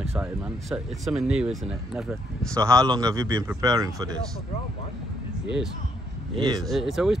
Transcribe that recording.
Excited, man. So it's something new, isn't it? Never. So how long have you been preparing for this? Years. Years. It's always